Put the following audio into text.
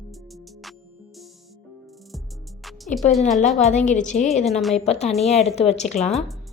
இப்போ இது நல்லா வதங்கிடுச்சு. இதை நம்ம இப்போ தனியாக எடுத்து வச்சுக்கலாம்.